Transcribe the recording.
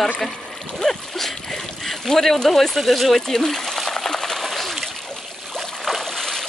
Жарко. Море удовольствия для животины.